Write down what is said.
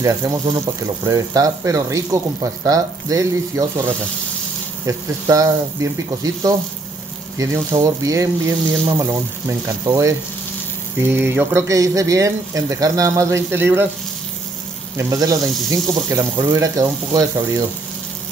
Le hacemos uno para que lo pruebe. Está pero rico, compa. Está delicioso, raza. Este está bien picosito. Tiene un sabor bien, bien, bien mamalón. Me encantó. Y yo creo que hice bien en dejar nada más 20 libras en vez de las 25, porque a lo mejor hubiera quedado un poco desabrido.